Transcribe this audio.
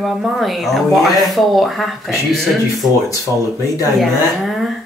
Mine and what I thought happened. Because you said you thought it's followed me down there.